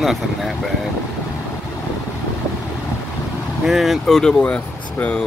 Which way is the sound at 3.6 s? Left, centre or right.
Centre.